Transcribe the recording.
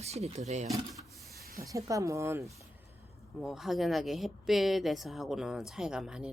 확실히 덜해요. 색감은 뭐 확연하게 햇빛에서 하고는 차이가 많이.